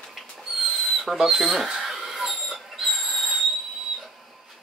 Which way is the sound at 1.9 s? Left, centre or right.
Centre.